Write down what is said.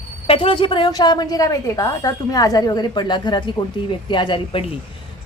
Pathology प्रयोगशाळा म्हणजे काय माहिती आहे का? तर तुम्ही आजारी वगैरे पडला, घरातली कोणतीही व्यक्ती आजारी पडली.